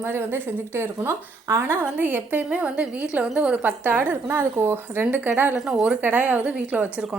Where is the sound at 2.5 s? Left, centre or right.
Centre.